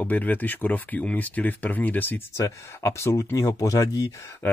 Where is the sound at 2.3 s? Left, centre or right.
Left.